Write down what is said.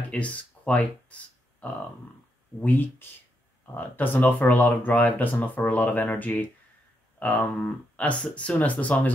Is quite weak, doesn't offer a lot of drive, doesn't offer a lot of energy. As soon as the song is